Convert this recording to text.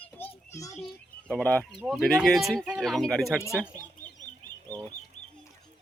তো আমরা বেরিয়ে গিয়েছি এবং গাড়ি ছাড়ছে। তো।